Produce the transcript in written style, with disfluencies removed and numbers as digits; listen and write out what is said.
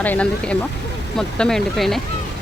అయినందుకేమో మొత్తం ఎండిపోయినాయి.